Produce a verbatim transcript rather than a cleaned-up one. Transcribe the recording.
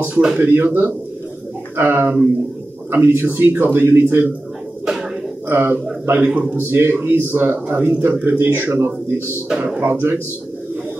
Post-war period. Um, I mean, if you think of the Unité uh, by Le Corbusier, is uh, a reinterpretation of these uh, projects.